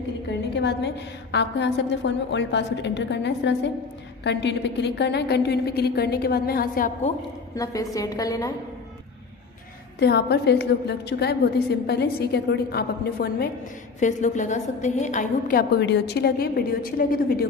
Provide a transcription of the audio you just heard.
Click करने के बाद में आपको यहाँ से अपने फ़ोन में old password enter करना है। इस तरह से कंटिन्यू पे क्लिक करना है। कंटिन्यू पे क्लिक करने के बाद में यहाँ से आपको अपना फेस सेट कर लेना है। तो यहाँ पर फेस लॉक लग चुका है। बहुत ही सिंपल है, इसी के अकॉर्डिंग आप अपने फ़ोन में फेस लॉक लगा सकते हैं। I hope कि आपको वीडियो अच्छी लगे। वीडियो अच्छी लगे तो वीडियो।